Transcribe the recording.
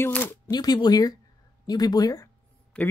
New people here. New people here. If